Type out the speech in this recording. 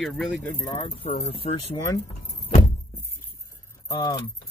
A really good vlog for her first one.